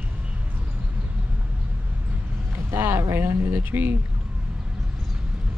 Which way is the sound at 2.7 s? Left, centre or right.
Right.